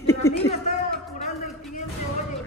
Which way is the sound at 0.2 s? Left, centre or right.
Centre.